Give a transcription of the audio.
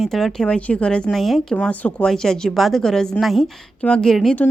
नितळत ठेवायची गरज नाही आहे किंवा सुकवायची अजिबात गरज नाही किंवा गिरणीतून.